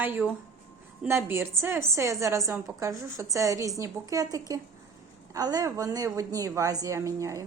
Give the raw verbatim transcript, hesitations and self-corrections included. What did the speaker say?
Набір. Це все я зараз вам покажу, що це різні букетики, але вони в одній вазі я міняю.